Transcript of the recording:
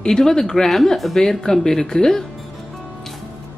20 gram வேர்க்கம்பு இருக்கு.